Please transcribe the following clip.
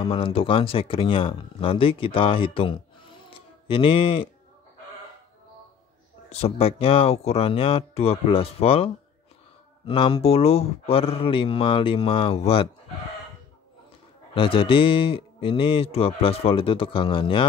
Menentukan sekringnya. Nanti kita hitung. Ini speknya ukurannya 12 volt 60 per 55 watt. Nah, jadi ini 12 volt itu tegangannya,